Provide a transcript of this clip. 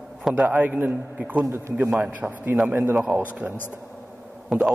Von der eigenen gegründeten Gemeinschaft, die ihn am Ende noch ausgrenzt und